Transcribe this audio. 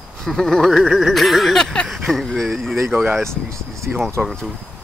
There you go, guys. You see who I'm talking to.